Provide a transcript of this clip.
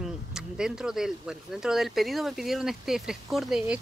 Dentro del pedido me pidieron este frescor de